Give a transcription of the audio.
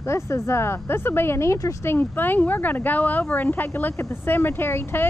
This will be an interesting thing. We're going to go over and take a look at the cemetery too.